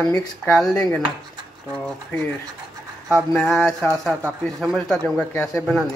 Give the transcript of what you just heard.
Mix कर लेंगे ना, तो फिर अब मैं साथ साथ आप ही समझता जाऊँगा कैसे बनानी।